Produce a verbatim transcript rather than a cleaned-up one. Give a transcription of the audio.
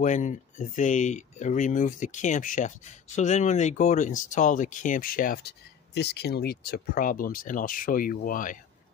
When they remove the camshaft. So then when they go to install the camshaft, this can lead to problems, and I'll show you why.